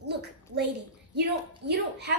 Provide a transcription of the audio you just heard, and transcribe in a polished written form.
Look, lady, you don't have.